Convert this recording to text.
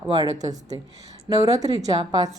वाढत असते. नवरात्रीच्या 5.